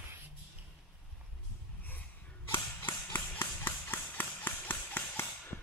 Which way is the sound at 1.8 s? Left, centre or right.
Left.